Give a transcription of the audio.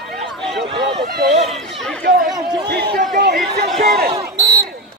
Go, Terrell, let's go up. He's going. He's still going. He's still turning.